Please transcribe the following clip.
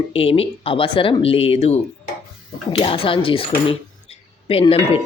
ఏమీ అవసరం లేదు. గ్యాస్ ఆన్ చేసుకొని పెన్నం.